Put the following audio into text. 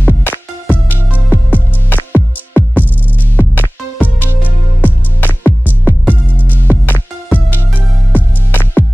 (no speech)